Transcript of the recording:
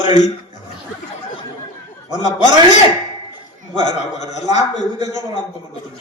परळी. म्हणलं परळी, बरं बरं, लांब आहे, उद्या जवळ आणतो म्हणलं.